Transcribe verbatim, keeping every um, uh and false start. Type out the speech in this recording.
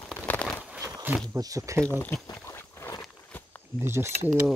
벌써 캐가고 늦었어요.